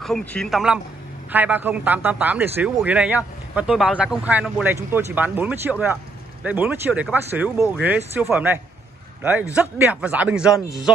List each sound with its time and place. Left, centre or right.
0.0 s a man's voice: centre